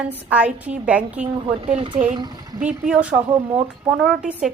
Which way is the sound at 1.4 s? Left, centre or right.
Right.